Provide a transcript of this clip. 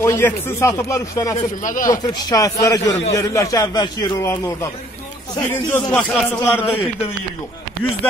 17-sini satıblar, 3 dənəsini götürüb şikayətçilərə görüb, verirlər ki, əvvəlki yeri onların oradadır. Birinci öz başçıları deyil. Bir dənə yer yox. Yüzdə.